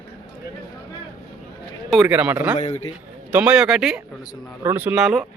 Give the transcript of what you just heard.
ఊరికి రమ్మంటారా? 91 91 20 20.